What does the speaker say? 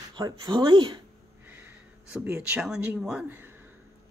Hopefully. This will be a challenging one.